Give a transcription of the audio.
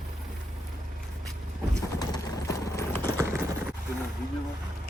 Schöne Video machen.